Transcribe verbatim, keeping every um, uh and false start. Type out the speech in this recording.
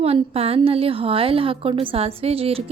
ಒಂದು ಪ್ಯಾನ್ನಲ್ಲಿ ಆಯಿಲ್ ಹಾಕ್ಕೊಂಡು ಸಾಸಿವೆ, ಜೀರಿಗೆ.